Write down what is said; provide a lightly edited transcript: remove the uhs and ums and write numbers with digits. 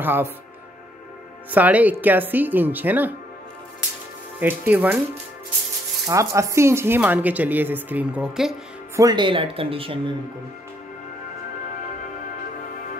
Half, 81.5 inch है ना, 81, आप 80 इंच ही मान के चलिए इस स्क्रीन को। Okay, full day light condition में बिल्कुल।